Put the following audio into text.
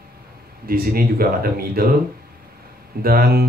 Di sini juga ada middle dan